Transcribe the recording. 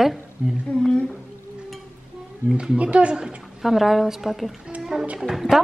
Я тоже хочу. Понравилось папе. Мамочка. Там.